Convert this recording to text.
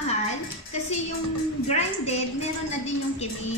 Kasi yung grinded, meron na din yung tinik.